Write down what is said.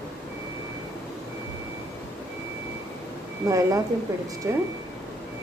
நான் எல்லாத்தையும் பிடிச்சிட்டு.